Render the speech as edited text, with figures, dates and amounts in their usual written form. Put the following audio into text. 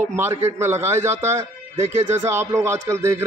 Market में लगाया जाता है। देखिए जैसा आप लोग आजकल देख रहे।